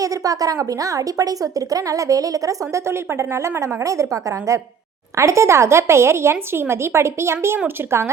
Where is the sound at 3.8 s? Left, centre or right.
Right.